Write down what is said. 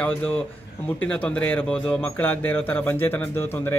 ಯಾವುದು ಮುಟ್ಟಿನ ತೊಂದರೆ ಇರ್ಬೋದು, ಮಕ್ಕಳಾಗದೆ ಇರೋ ಥರ ಬಂಜೆತನದ್ದು ತೊಂದರೆ.